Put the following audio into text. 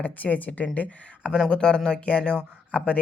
അടച്ച് വെച്ചിട്ടുണ്ട്. അപ്പോൾ നമുക്ക് തുറന്ന് നോക്കിയാലോ. അപ്പോൾ.